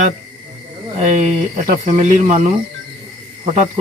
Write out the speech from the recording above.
এই এটা ফেমিলিৰ মানুহ হঠাৎ।